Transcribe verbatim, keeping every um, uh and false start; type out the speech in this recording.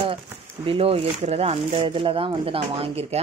Below இருக்கிறது அந்த இதில் தான் வந்து நான் வாங்கியிருக்கேன்.